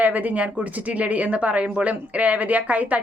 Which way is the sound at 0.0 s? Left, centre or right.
Right.